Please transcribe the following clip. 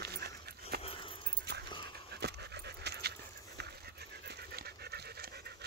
(no speech)